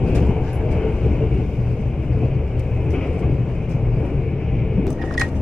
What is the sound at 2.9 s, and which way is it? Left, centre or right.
Vehicle, centre.